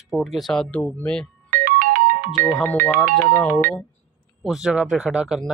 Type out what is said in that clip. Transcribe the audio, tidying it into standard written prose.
Support के साथ धूप में जो हमवार जगह हो उस जगह पे खड़ा करना।